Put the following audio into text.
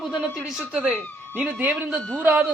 ಎಂಬುದನ್ನು ತಿಳಿಸುತ್ತದೆ. ನೀನು ದೇವರಿಂದ ದೂರ ಆದ.